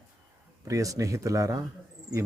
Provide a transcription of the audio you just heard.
ప్రియ స్నేహితులారా, ఈ